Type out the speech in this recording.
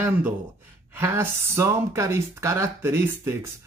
Handle has some characteristics.